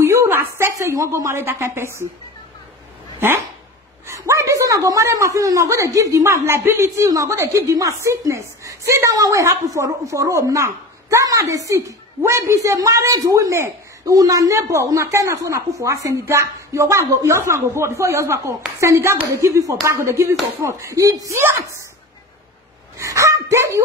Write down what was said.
You accept say you wan go marry that kind person? Eh? Why this one go marry man finish, una go dey give the man liability, una go dey give the man sickness. See that one wey happen for Rome now. That man dey sick. Wey be say marriage women, una neighbor, una tenant, una put for house Senegal. Your wife go, your husband go go before your husband come. Senegal go dey give you for back, go dey give you for front. Idiot! How dare you?